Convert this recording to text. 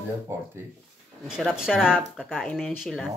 Porti? Ang sarap-sarap. Kakain na yan sila.